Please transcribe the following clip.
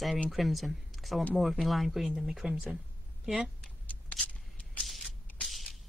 Alizarin crimson, because I want more of my lime green than my crimson. Yeah?